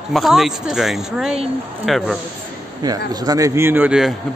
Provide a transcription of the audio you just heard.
Magneettrein. Train ever. Ja, dus we gaan even hier door de